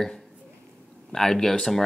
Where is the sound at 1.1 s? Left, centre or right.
Centre.